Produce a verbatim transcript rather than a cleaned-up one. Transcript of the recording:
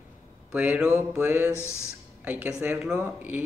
Pero pues hay que hacerlo y